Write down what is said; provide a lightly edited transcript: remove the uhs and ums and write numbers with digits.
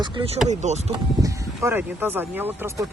Безключовий доступ, передні та задні.